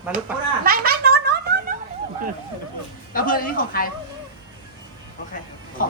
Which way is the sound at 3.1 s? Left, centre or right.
Left.